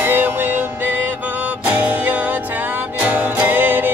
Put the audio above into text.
There will never be a time to let